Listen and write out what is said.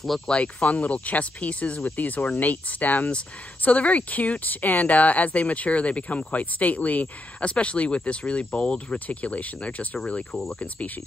Look like fun little chess pieces with these ornate stems. So they're very cute, and as they mature, they become quite stately, especially with this really bold reticulation. They're just a really cool looking species.